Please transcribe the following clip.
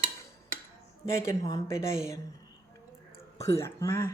ยายจันหอมไปได้เผือกมา